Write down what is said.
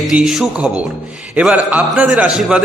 একটি সুখবর, এবার আপনাদের আশীর্বাদে।